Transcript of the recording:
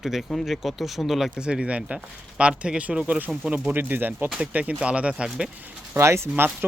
একটু দেখুন যে কত সুন্দর লাগতেছে ডিজাইনটা। পার থেকে শুরু করে সম্পূর্ণ বডির ডিজাইন প্রত্যেকটা কিন্তু আলাদা থাকবে। প্রাইস মাত্র।